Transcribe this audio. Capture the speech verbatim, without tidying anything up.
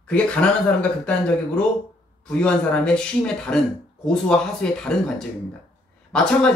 그게 가난한 사람과 극단적으로 부유한 사람의 쉼의 다른, 고수와 하수의 다른 관점입니다. 마찬가지.